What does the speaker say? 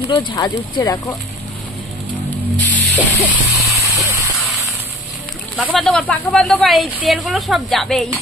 ঝাঁঝ উঠছে দেখো। পাখা বন্ধ কর, পাখা বন্ধ কর, এই তেলগুলো সব যাবে।